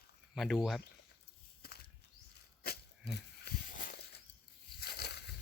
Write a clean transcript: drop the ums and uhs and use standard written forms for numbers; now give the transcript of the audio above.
มาดูครับ